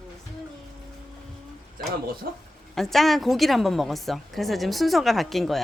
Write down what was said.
짱아 먹었어? 아, 짱한 고기를 한번 먹었어. 그래서 지금 순서가 바뀐 거야.